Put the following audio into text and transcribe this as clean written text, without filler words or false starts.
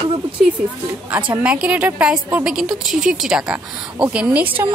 350। আচ্ছা, ম্যাকের এটার প্রাইস পড়বে কিন্তু 350 টাকা। ওকে, নেক্সট আমরা।